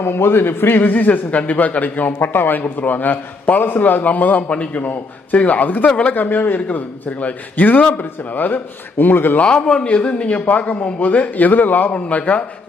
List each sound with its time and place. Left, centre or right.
0.0 s a man's voice: left
9.8 s a man's voice: left